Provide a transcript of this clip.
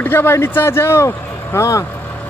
क्या भाई नीचे आ जाओ। हाँ।